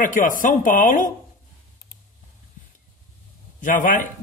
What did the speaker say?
Aqui, ó, São Paulo. Já vai.